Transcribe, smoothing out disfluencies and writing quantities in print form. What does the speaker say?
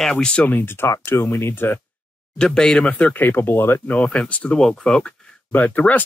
We still need to talk to them. We need to debate them if they're capable of it. No offense to the woke folk. But the rest